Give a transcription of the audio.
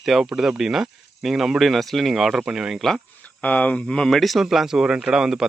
தேவைப்படுது அப்படின்னா நீங்கள் நம்முடைய நர்சரியில் நீங்கள் ஆர்டர் பண்ணி வாங்கிக்கலாம். மெடிசனல் பிளான்ஸ் ஓரியன்டாக வந்து.